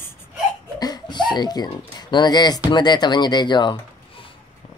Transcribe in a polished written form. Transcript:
Shaking. Ну, надеюсь, мы до этого не дойдем.